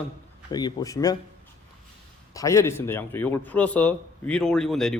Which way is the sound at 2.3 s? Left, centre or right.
Centre.